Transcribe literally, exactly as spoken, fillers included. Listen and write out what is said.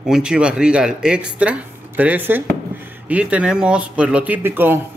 Un Chivas Regal Extra trece. Y tenemos pues lo típico.